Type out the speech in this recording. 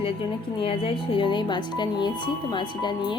ছেলের জন্য কি নেওয়া যায় সেই জন্য এই বাঁশিটা নিয়েছি। তো বাঁশিটা নিয়ে।